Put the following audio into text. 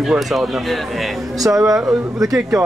Worked hard enough. Yeah. So the gig guy.